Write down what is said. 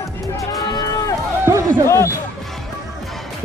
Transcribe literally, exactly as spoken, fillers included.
twenty seconds.